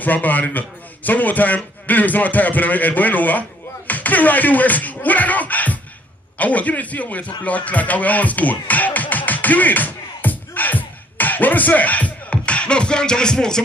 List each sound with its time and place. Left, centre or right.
0.0 s a man's voice: left; by 13.6 s centre